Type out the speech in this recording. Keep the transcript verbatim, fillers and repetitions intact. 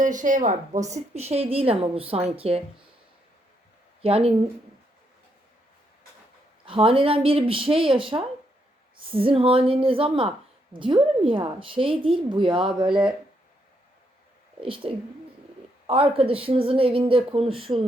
Şey var. Basit bir şey değil ama bu sanki. Yani haneden biri bir şey yaşar. Sizin haneniz ama diyorum ya, şey değil bu ya, böyle işte arkadaşınızın evinde konuşulmuş.